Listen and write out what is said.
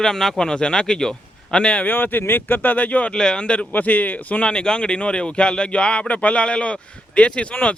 ગ્રામ નાખવાનો છે, નાખી ગયો અને વ્યવસ્થિત મિક્સ કરતા જજો, એટલે અંદર પછી સુનાની ગાંગડી ન રહે એવું ખ્યાલ રાખજો. આ આપણે પલાળેલો દેશી સૂનો.